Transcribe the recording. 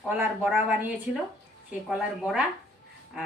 কলার বড়া বানিয়েছিল, সেই কলার বড়া।